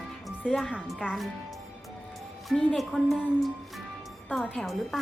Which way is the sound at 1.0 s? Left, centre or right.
Right.